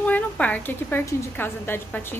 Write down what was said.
Não é no parque, aqui pertinho de casa andar de patins.